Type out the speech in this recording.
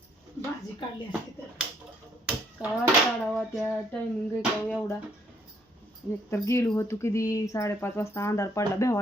भाजी काढली असती तर. काय काढावा त्या टायमिंग आहे का एवढा? एक तर गेलो होतो कधी 5:30 वाजता, अंधार पडला, भ्यावा.